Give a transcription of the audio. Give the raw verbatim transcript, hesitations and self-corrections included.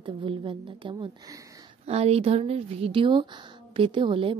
ভুলবেন না, কেমন? আর এই ধরনের ভিডিও পেতে হলে।